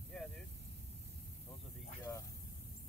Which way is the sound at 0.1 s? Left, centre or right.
Centre.